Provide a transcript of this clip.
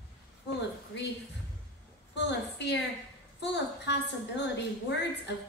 Full of grief, full of fear, full of possibility, words of